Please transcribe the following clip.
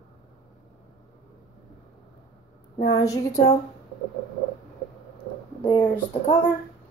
Now, as you can tell, there's the color.